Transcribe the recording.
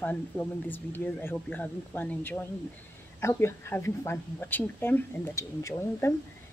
Fun filming these videos. I hope you're having fun enjoying. I hope you're having fun watching them and that you're enjoying them.